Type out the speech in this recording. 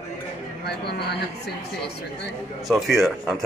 Michael and I have the same taste, right, Mike? Sophia, I'm